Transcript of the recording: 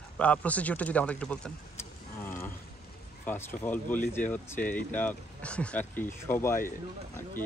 প্রসিডিউরটা যদি আমাদের একটু বলতেন। First of all বলি যে হচ্ছে এইটা আর কি সবাই আর কি।